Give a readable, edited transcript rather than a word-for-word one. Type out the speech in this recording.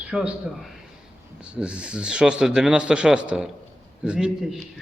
Шостого. З 6, 96-го. 2000.